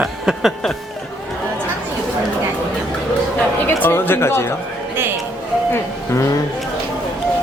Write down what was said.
차는 유통기한이요. 이게 제일 긴 언제까지예요? 거죠? 네.